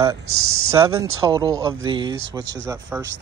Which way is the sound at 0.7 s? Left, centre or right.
Centre.